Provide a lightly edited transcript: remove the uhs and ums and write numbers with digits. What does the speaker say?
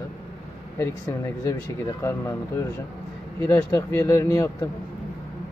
Her ikisinin de güzel bir şekilde karınlarını doyuracağım. İlaç takviyelerini yaptım.